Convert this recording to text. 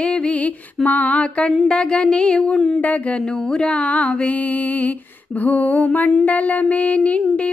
మా కండగనే ఉండగను రావే. భూమండలమే నిండి.